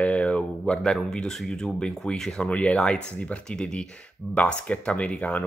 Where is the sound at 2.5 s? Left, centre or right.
Left.